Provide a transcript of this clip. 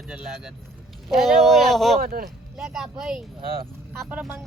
લાગે. ઓહો. લે કા ભાઈ. હા. આપણે.